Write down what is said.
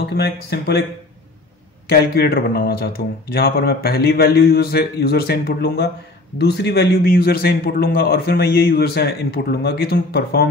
कि मैं एक सिंपल एक कैलकुलेटर बनाना चाहता हूँ जहाँ पर मैं पहली वैल्यू यूजर से इनपुट लूंगा, दूसरी वैल्यू भी यूजर से इनपुट लूंगा और फिर मैं ये यूजर से इनपुट लूंगा कि तुम परफॉर्म।